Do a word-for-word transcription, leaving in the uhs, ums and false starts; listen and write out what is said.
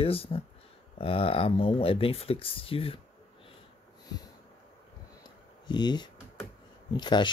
Né? A, a mão é bem flexível e encaixa.